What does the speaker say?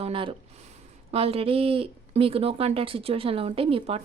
ఉన్నారు. ఆల్రెడీ మీకు no contact సిచ్యువేషన్లో ఉంటే మీ పార్ట్నర్.